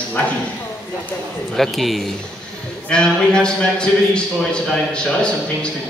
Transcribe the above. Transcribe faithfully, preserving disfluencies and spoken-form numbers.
Lucky. Lucky. Now, we have some activities for you today in the show, some things to